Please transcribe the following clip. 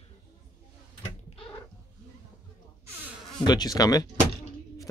Dociskamy.